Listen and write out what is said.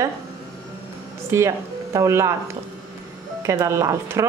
Sia da un lato che dall'altro.